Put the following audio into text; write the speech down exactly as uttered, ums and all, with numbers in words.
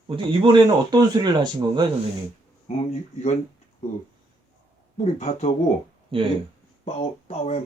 어떻게 이번에는 어떤 수리를 하신 건가요, 선생님? 음, 이- 이건 그 뿌리 파트고 예. 파워 파워.